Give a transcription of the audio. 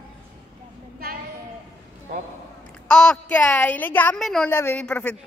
Ok, le gambe non le avevi perfettamente.